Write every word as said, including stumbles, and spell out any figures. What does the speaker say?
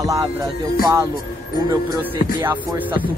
Palavras eu falo, o meu proceder, a força.